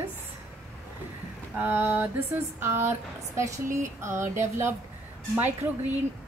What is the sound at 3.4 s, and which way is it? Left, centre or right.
Speech, right.